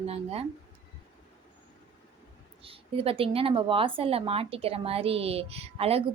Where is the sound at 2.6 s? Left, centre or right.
Right.